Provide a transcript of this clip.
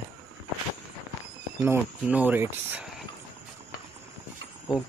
No rates.